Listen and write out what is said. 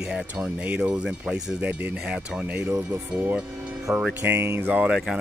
Had tornadoes in places that didn't have tornadoes before, hurricanes, all that kind